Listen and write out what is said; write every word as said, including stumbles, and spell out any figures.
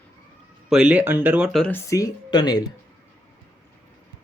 पहिले under water C tunnel.